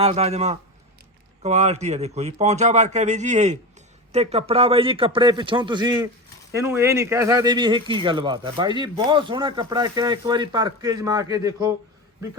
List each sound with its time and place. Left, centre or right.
0.0 s a man's voice: centre